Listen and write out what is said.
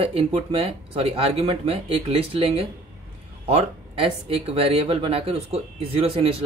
Input में, sorry argument में एक लिस्ट लेंगे और s एक वेरिएबल बनाकर उसको 0 से।